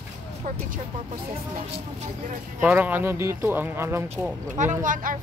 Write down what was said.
For picture purposes lang. Parang ano dito, ang alam ko. Parang 1 hour.